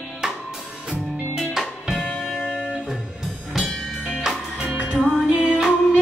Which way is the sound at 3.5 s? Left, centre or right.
Centre.